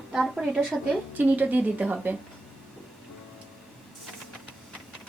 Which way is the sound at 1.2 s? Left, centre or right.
Right.